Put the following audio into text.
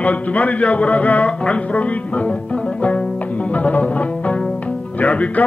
Tumani Jagora ga Alfreville. Jaabi.